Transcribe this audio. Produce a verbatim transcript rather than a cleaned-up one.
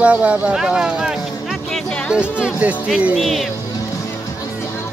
वाह वाह वाह वाह, कितना तेज है। Tasty tasty.